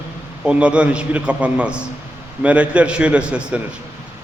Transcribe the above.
Onlardan hiçbiri kapanmaz. Melekler şöyle seslenir.